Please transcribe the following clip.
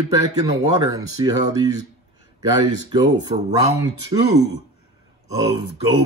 Get back in the water and see how these guys go for round two of Go